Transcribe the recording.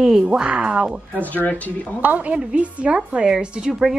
Wow. Has DirecTV. Oh, and VCR players. Did you bring